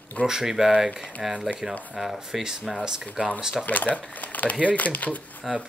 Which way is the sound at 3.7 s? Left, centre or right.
Left.